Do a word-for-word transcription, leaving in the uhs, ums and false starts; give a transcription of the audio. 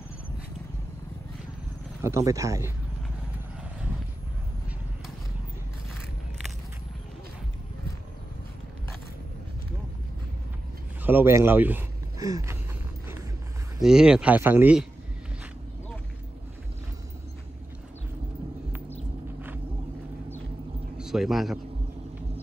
เราต้องไปถ่าย เขาระแวงเราอยู่ นี่ถ่ายฝั่งนี้ สวยมากครับ